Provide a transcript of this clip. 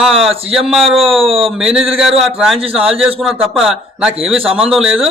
CMR manager గారు ఆ transaction all చేసుకున్నారు తప్ప నాకేమీ సంబంధం లేదు.